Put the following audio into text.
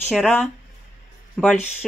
Вчера большие.